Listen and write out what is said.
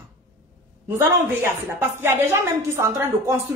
Nous allons veiller à cela. Parce qu'il y a des gens même qui sont en train de construire.